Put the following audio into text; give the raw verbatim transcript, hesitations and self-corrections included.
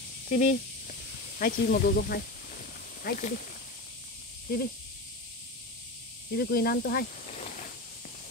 ちび。はい、ちびもどうぞ。はい。はい、ちび。ちび。ちび食いなんと、はい。